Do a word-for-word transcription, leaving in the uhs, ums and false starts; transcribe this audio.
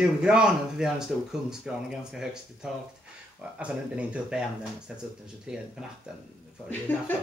Julgranen, för vi har en stor kungsgran och ganska högst i tak. Alltså den, den är inte uppe än, den sätts upp den tjugotredje på natten före julafton.